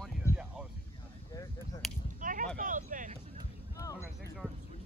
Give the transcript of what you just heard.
Yeah, obviously. I have balls then. Okay, thanks, Darren.